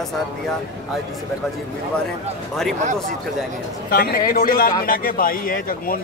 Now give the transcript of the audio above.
साथ दिया। आज डीसी बैरवा जी उम्मीदवार हैं, भारी मतों से जीत कर जाएंगे यहाँ से। सामने किरोड़ी लाल मीणा के भाई है जगमोहन।